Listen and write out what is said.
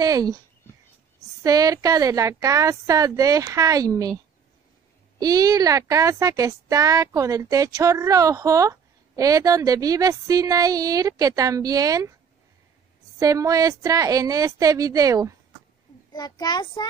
Cerca de la casa de Jaime. Y la casa que está con el techo rojo es donde vive Sinair, que también se muestra en este video. La casa.